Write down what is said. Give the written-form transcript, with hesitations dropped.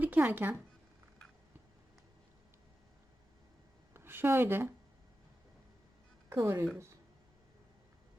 Dikerken şöyle kıvırıyoruz.